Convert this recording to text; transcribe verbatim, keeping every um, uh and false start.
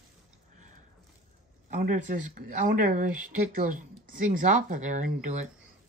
I wonder if this, I wonder if I should take those things off of there and do it.